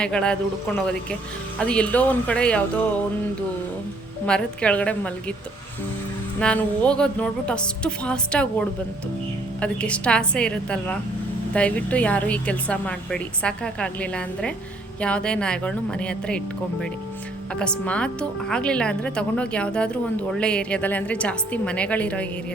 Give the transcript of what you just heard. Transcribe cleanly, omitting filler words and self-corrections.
ನಾಯಿಗಳ ಅದು ಹುಡ್ಕೊಂಡು ಹೋಗೋದಕ್ಕೆ. ಅದು ಎಲ್ಲೋ ಒಂದು ಕಡೆ ಯಾವುದೋ ಒಂದು ಮರದ ಕೆಳಗಡೆ ಮಲಗಿತ್ತು. ನಾನು ಹೋಗೋದು ನೋಡ್ಬಿಟ್ಟು ಅಷ್ಟು ಫಾಸ್ಟಾಗಿ ಓಡಿ ಬಂತು. ಅದಕ್ಕೆ ಎಷ್ಟು ಆಸೆ ಇರುತ್ತಲ್ವ. ದಯವಿಟ್ಟು ಯಾರೂ ಈ ಕೆಲಸ ಮಾಡಬೇಡಿ. ಸಾಕಾಗಲಿಲ್ಲ ಅಂದರೆ ಯಾವುದೇ ನಾಯಿಗಳನ್ನೂ ಮನೆ ಹತ್ರ ಇಟ್ಕೊಬೇಡಿ. ಅಕಸ್ಮಾತು ಆಗಲಿಲ್ಲ ಅಂದರೆ ತೊಗೊಂಡೋಗಿ ಯಾವುದಾದ್ರೂ ಒಂದು ಒಳ್ಳೆ ಏರಿಯಾದಲ್ಲಿ, ಅಂದರೆ ಜಾಸ್ತಿ ಮನೆಗಳಿರೋ ಏರಿಯಾ.